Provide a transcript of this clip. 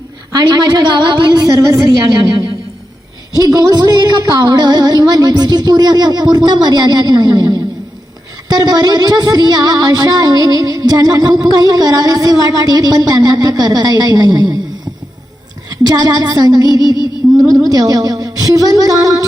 आणि माझ्या गावातील सर्व स्त्रियांना, ही गोष्ट एका पावडर किंवा लिपस्टिक पुरता मर्यादित नाही, तर बरेचशा स्त्रिया अशा आहेत ज्यांना खूप काही करावेसे वाटते, पण त्यांना ते करता येत नाही. ज्यात संगीत, नृत्य, शिवणकाम.